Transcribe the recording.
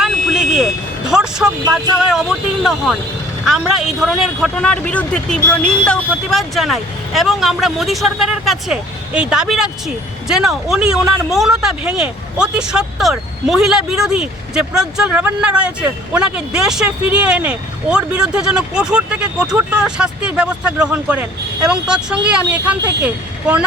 ভুলে গিয়ে ধর্ষক বাঁচাওয়ায় অবতীর্ণ হন। আমরা এই ধরনের ঘটনার বিরুদ্ধে তীব্র নিন্দা ও প্রতিবাদ জানাই এবং আমরা মোদী সরকারের কাছে এই দাবি রাখছি যেন উনি ওনার মৌনতা ভেঙে অতি সত্বর মহিলা বিরোধী যে প্রজ্জ্বল রেভান্না রয়েছে ওনাকে দেশে ফিরিয়ে এনে ওর বিরুদ্ধে যেন কঠোর থেকে কঠোরতর শাস্তির ব্যবস্থা গ্রহণ করেন। এবং তৎসঙ্গেই আমি এখান থেকে।